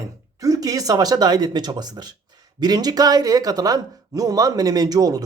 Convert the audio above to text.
Türkiye'yi savaşa dahil etme çabasıdır. Birinci Kahire'ye katılan Numan Menemencioğlu'dur.